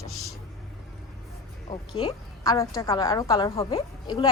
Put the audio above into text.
ওকে, আরও একটা কালার, আরও কালার হবে এগুলো।